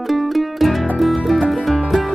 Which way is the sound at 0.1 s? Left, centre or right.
Centre.